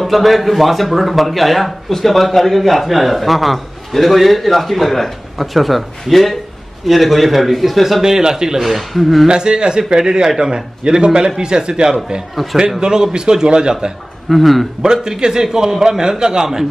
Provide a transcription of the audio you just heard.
मतलब है कि वहां से प्रोडक्ट बन के आया, उसके बाद कारीगर के हाथ में आ जाता है। हाँ। ये देखो, ये इलास्टिक लग रहा है। अच्छा सर। ये देखो, ये फैब्रिक, इस पे सब ये इलास्टिक लग रहे हैं। ऐसे ऐसे पैडेड आइटम है। ये देखो, पहले पीस ऐसे तैयार होते हैं, फिर दोनों को पीस को जोड़ा जाता है। बड़े तरीके से इसको, बड़ा मेहनत का काम है।